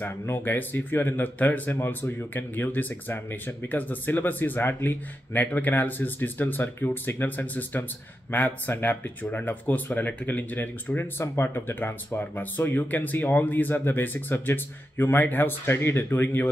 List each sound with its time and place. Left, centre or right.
0.0 s speech: left